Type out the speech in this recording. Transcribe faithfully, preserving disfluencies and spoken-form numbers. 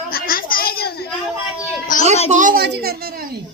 आज काय जेवण? आज पावभाजी करणार आम्ही.